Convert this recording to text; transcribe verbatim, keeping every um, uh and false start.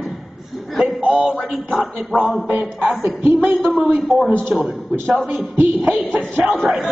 They've already gotten it wrong. Fantastic. He made the movie for his children, which tells me he hates his children.